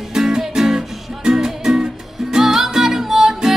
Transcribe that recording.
আমার মনে।